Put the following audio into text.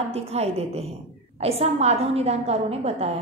दिखाई देते हैं, ऐसा माधव निदानकारों ने बताया।